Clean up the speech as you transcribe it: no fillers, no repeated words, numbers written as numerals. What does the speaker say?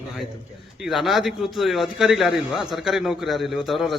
ಆಯ್ತು. ಈಗ ಅನಾಧಿಕೃತ ಅಧಿಕಾರಿಗಳು ಯಾರು ಇಲ್ವಾ? ಸರ್ಕಾರಿ ನೌಕರಿ ಯಾರು ಇಲ್ಲ ಇವತ್ತು? ಅವರ.